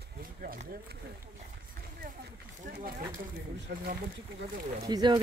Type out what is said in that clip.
우리 사진 한번 찍고 가자고요. 기적.